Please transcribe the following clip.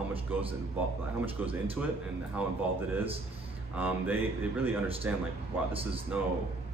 Much goes into it and how involved it is, they really understand, like, wow, this is no